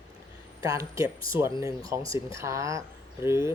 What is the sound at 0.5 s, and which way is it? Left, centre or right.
Speech, centre.